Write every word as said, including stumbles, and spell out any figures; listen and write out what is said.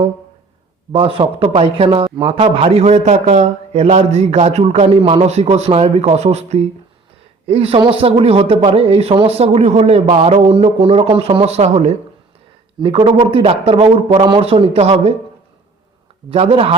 বা শক্ত পায়খানা, মাথা ভারী হয়ে থাকা, অ্যালার্জি, গা চুলকানি, মানসিক ও স্নায়বিক অস্বস্তি, এই সমস্যাগুলি হতে পারে। এই সমস্যাগুলি হলে বা আরও অন্য কোনো রকম সমস্যা হলে নিকটবর্তী ডাক্তারবাবুর পরামর্শ নিতে হবে। যাদের।